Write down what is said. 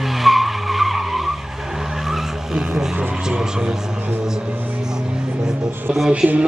8.